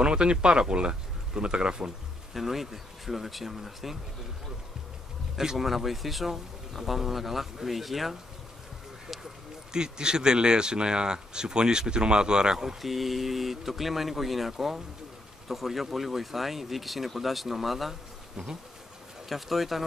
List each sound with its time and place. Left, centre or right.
0.0 s speech: right
2.3 s speech: centre
5.6 s speech: centre
9.7 s speech: right
12.8 s speech: centre
19.2 s speech: centre